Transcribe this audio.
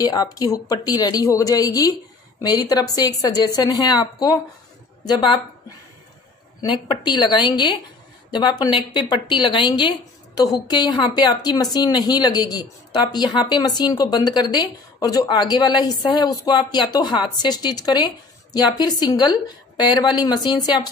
ये आपकी हुक पट्टी रेडी हो जाएगी। मेरी तरफ से एक सजेशन है आपको, जब आप नेक पट्टी लगाएंगे, जब आप नेक पे पट्टी लगाएंगे तो हुक के यहाँ पे आपकी मशीन नहीं लगेगी, तो आप यहाँ पे मशीन को बंद कर दें और जो आगे वाला हिस्सा है उसको आप या तो हाथ से स्टिच करें या फिर सिंगल पैर वाली मशीन से आप।